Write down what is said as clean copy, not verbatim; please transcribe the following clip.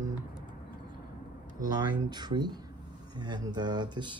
Line 3, and this